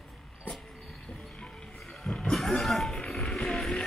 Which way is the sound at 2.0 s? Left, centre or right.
Centre.